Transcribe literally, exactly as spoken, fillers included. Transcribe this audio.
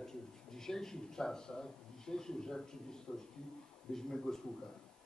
Czy w dzisiejszych czasach, w dzisiejszej rzeczywistości byśmy go słuchali?